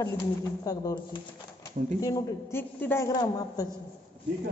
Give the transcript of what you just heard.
काढली तुम्ही ती कागदावरची? कोणती? ते नोट, ती डायग्राम आत्ताची.